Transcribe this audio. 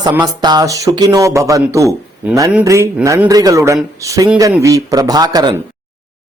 சமஸ்தா சுகினோ பவந்து. நன்றி, நன்றிகளுடன் ஸ்ரீங்கன் we Prabhakaran.